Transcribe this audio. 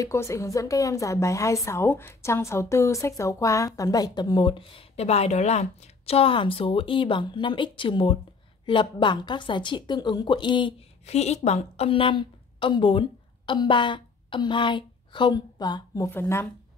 Cô sẽ hướng dẫn các em giải bài 26, trang 64 sách giáo khoa toán 7 tập 1. Đề bài đó là cho hàm số y bằng 5x trừ 1, lập bảng các giá trị tương ứng của y khi x bằng âm 5, âm 4, âm 3, âm 2, 0 và 1/5.